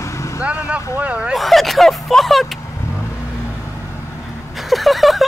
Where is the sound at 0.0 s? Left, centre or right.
Left.